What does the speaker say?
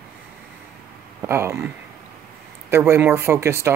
They're way more focused